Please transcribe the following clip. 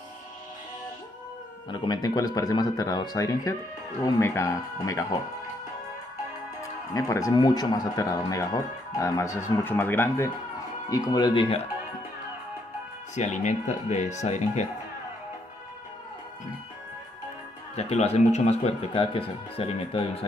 Bueno, comenten cuál les parece más aterrador, Siren Head o Megahorn. Me parece mucho más aterrador Megahorn. Además es mucho más grande y, como les dije, se alimenta de Siren Head, ya que lo hace mucho más fuerte cada que se alimenta de un